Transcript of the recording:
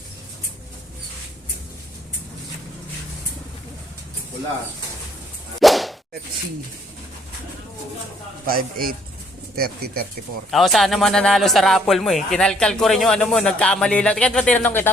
Pepsi. 58 30 34. Ako sana mananalo sa raffle mo eh. Kinalkal ko rin yung ano mo, nagkamali lang. Kaya ba tinanong kita?